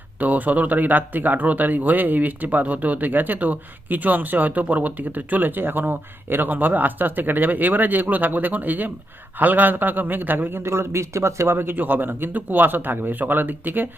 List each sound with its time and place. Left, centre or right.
0.2 s a man's voice: right